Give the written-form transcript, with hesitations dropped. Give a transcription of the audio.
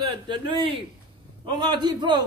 Te nui o Ngāti Porou.